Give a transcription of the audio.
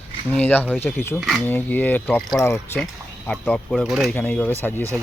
নিয়ে যাওয়া হয়েছে কিছু, নিয়ে গিয়ে টপ করা হচ্ছে। আর টপ করে করে এখানে এইভাবে সাজিয়ে সাজিয়ে।